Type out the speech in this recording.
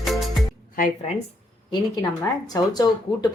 Hi friends, இன்றைக்கி நம்ம சவ் சவ் கூட்டு.